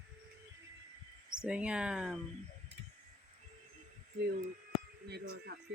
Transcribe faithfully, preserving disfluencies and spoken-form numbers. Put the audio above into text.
สวยงาม วิวในโทรศัพท์